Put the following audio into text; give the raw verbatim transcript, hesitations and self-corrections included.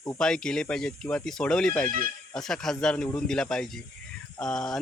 उपाय केले पाहिजेत किंवा ती सोडवली पाहिजे, असा खासदार निवडून दिला पाहिजे. अ,